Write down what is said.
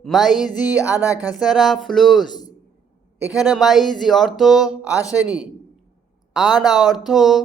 মাইজি আনা খাসারা ফ্লুস। এখানে মাইজি অর্থ আসেনি, আনা অর্থ।